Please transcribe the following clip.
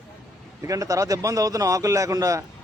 ఎందుకంటే తర్వాత ఇబ్బంది అవుతున్నాం ఆకులు లేకుండా.